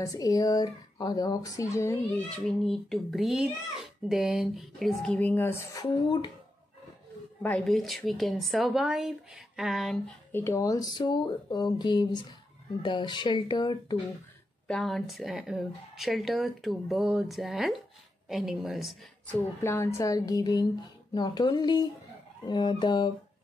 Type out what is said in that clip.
Air or the oxygen which we need to breathe. Then it is giving us food by which we can survive, and it also gives the shelter to plants, shelter to birds and animals. So plants are giving not only the